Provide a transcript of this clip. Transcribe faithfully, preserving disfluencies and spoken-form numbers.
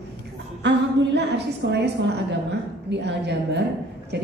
Alhamdulillah Arsy sekolahnya sekolah agama di Al Jabar. Jadi.